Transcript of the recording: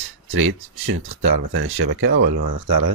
تريد شنو تختار، مثلا الشبكة. أول ما نختارها.